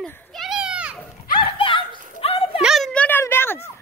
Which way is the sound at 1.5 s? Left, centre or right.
Left.